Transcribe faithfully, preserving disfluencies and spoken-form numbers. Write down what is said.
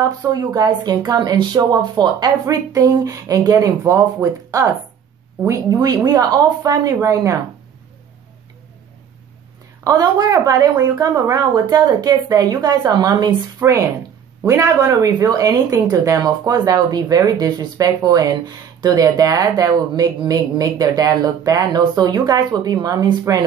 Up so you guys can come and show up for everything and get involved with us. We, we, we are all family right now. Oh, don't worry about it. When you come around, we'll tell the kids that you guys are mommy's friend. We're not gonna reveal anything to them. Of course, that would be very disrespectful and to their dad. That would make, make, make their dad look bad. No, so you guys will be mommy's friend.